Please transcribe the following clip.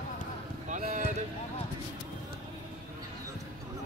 Bỏ đây.